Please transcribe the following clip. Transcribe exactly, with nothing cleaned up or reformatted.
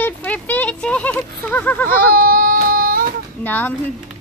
For fidgets. Oh. Numb.